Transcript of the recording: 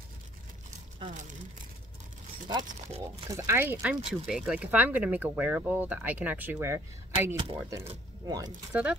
So that's cool, because I'm too big. Like, if I'm going to make a wearable that I can actually wear, I need more than one. So that's